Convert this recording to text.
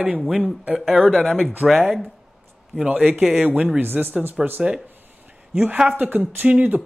Wind aerodynamic drag, you know, AKA wind resistance per se, you have to continue to